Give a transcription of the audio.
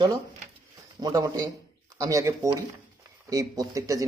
চলো মোটামুটি আমি আগে পড়ি এই প্রত্যেকটা জিনিস।